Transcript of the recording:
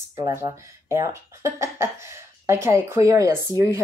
Splatter out. Okay, Aquarius, you